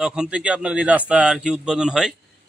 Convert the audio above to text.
তখন থেকে আপনার এই রাস্তা আর কি উদ্বোধন হয়।